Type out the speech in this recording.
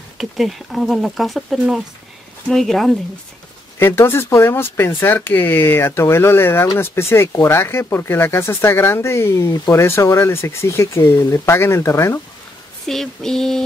Que te haga la casa, pero no es muy grande, dice. Entonces podemos pensar que a tu abuelo le da una especie de coraje porque la casa está grande y por eso ahora les exige que le paguen el terreno. Sí, y.